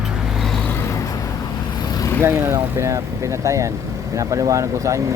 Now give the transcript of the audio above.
Bigla nyo na lang ako pinatayan. Pinapaliwanag ko sa inyo.